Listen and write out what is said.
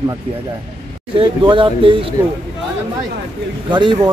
किया जाए। 2023 को गरीब।